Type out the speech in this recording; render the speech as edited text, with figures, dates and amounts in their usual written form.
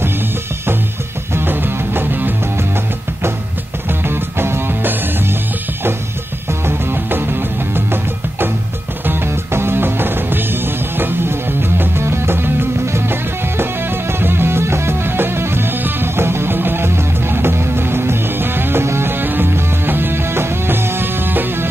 (no speech)